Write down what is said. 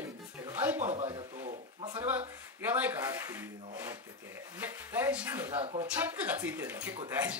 るんですけど、 AIBO の場合だと、まあ、それはいらないかなっていうのを思ってて、で大事なのがこのチャックがついてるのが結構大事。